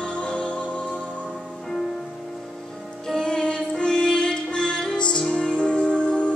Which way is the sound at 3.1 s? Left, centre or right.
Centre.